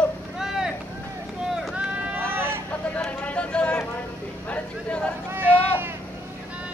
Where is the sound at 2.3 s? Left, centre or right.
Right.